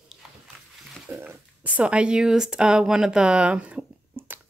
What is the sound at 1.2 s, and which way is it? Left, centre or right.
Speech, right.